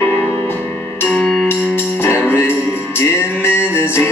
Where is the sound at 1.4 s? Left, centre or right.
Left.